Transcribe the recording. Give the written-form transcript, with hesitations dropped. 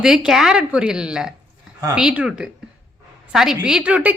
இது கேரட் பொரியல் இல்ல, beetroot. Sorry, beetroot.